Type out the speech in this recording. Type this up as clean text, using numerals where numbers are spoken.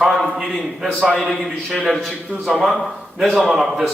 Kan, irin vesaire gibi şeyler çıktığı zaman ne zaman abdest